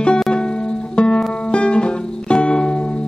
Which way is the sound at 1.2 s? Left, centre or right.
Centre.